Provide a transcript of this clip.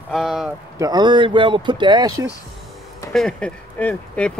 The urn where I'm gonna put the ashes. And